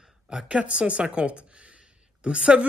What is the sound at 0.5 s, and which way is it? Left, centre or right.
A man's voice, right.